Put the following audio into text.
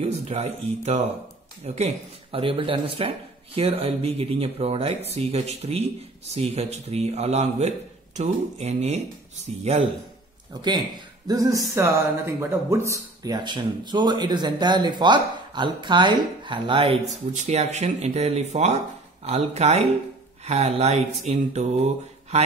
Use dry ether. Okay, are you able to understand? Here I will be getting a product CH3 CH3 along with 2NaCl. Okay, this is nothing but a Wurtz reaction. So it is entirely for alkyl halides. Wurtz reaction entirely for alkyl halides into